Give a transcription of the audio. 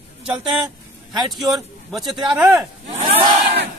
चलते हैं हाइट की ओर। बच्चे तैयार हैं?